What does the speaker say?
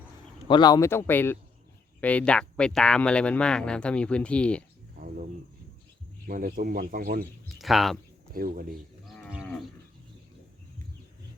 เพราะเราไม่ต้องไปดักไปตามอะไรมันมากนะครับ ถ้ามีพื้นที่ เอาลม เมื่อได้ซุ้มบอลฟังคน ครับ ผิวก็ดี